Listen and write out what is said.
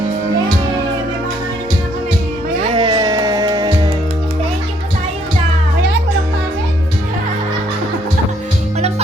Yay! May mamahalin na kami. Yay! Thank you po sa ayuda. Ayan, walang pangit. Walang.